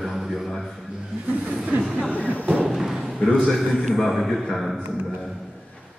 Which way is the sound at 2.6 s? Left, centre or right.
Centre.